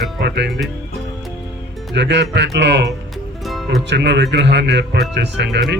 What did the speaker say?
ఏర్పాటైంది. జగ్గయ్యపేటలో ఒక చిన్న విగ్రహాన్ని ఏర్పాటు చేశాం. కానీ